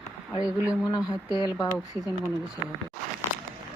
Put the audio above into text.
আর এগুলি মনে হয় তেল বা অক্সিজেন কোনো কিছু হবে।